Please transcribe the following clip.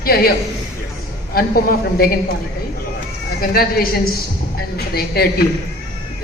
Here. Anupama from Deccan Chronicle. Congratulations and for the entire team.